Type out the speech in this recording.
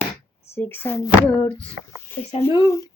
84. 84.